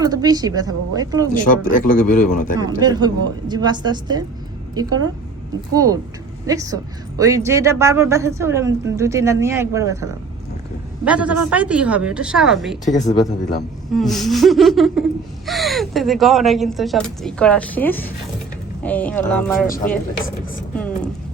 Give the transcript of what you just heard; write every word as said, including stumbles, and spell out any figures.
তো বেশি ব্যথা পাবো, এক লোক। সব এক লগে বেরোইবো না তো? এক একটা। বের হইব যে আস্তে আস্তে ই করো। গুড, দেখছো ওই যেটা বারবার ব্যথা হচ্ছে ওটা দুই তিনটা নিয়ে একবার ব্যথা দাও। Okay. ব্যথা তো আমার পাইতেই হবে, এটা স্বাভাবিক। ঠিক আছে, ব্যথা দিলাম। তো যে গহনা কিন্তু সব ই করা শেষ। এই হলো আমার বিয়ে। হুম।